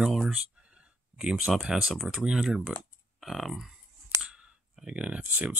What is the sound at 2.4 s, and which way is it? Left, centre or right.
Speech, centre.